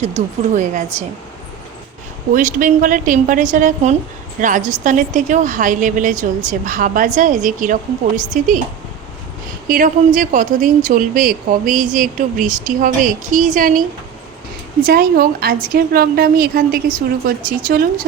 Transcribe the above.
দুপুর হয়ে গেছে। ওয়েস্ট বেঙ্গলের টেম্পারেচার এখন রাজস্থানের থেকেও হাই লেভেলে চলছে। ভাবা যায় যে কীরকম পরিস্থিতি! এরকম যে কতদিন চলবে, কবেই যে একটু বৃষ্টি হবে কি জানি। যাই হোক, আজকের ব্লগটা আমি এখান থেকে শুরু করছি। চলুন।